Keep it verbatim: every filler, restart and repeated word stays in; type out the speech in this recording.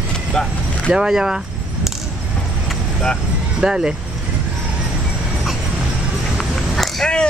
Va. Ya va, ya va. Va. Dale.